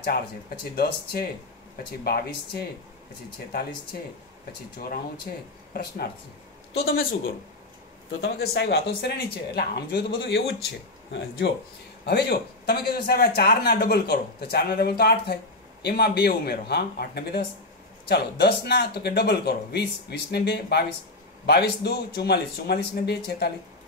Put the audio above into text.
4 છે, પછી 10 છે, પછી 22 છે, પછી 46 છે, પછી 94 છે, પ્રશ્નાર્થ છે. તો તમે શું કરો? તો તમે કહો સાહેબ આ તો શ્રેણી છે, એટલે આમ જોઈએ તો બધું એવું જ છે. જો હવે જો તમે કહેશો સાહેબ આ 4ના ડબલ કરો, તો 4ના ડબલ તો 8 થાય, એમાં 2 ઉમેરો, હા 8 ને 2 10. ચાલો 10ના તો કે ડબલ કરો 20, 20 ને 2 22, 22 દુ 44, 44 ને 2 46.